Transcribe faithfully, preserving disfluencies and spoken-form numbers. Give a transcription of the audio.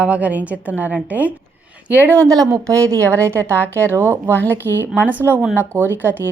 బాబాగారు ఏం చెప్తున్నారంటే, ఏడు వందల ముప్పై ఐదు ఎవరైతే తాకారో వాళ్ళకి మనసులో ఉన్న కోరిక తీరి.